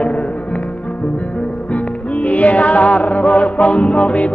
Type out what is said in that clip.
Y el árbol conmovido.